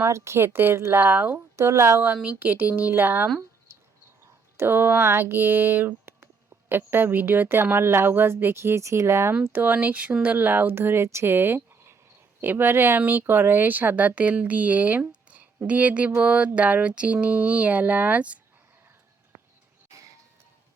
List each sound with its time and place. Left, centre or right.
0.0 s speech: right
1.5 s a woman's voice: right
2.2 s speech: right
4.5 s a woman's voice: right
9.4 s speech: right